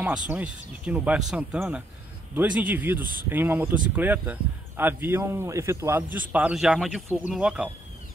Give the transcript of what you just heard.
Informações de que no bairro Santana, dois indivíduos em uma motocicleta haviam efetuado disparos de arma de fogo no local.